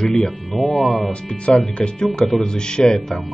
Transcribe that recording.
Жилет, но специальный костюм, который защищает там.